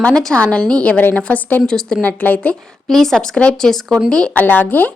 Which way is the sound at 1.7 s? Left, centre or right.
Centre.